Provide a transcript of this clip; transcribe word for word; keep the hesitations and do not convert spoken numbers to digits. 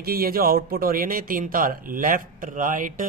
कि ये जो आउटपुट हो रही है ना, ये तीन तार लेफ्ट राइट।